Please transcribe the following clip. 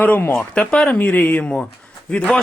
Агромаг. Тепер міряємо від